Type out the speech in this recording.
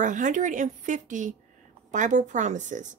150 Bible promises.